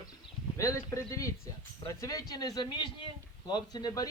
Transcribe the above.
Ви лиш придивіться, працьовиті незаміжні, хлопці не барі.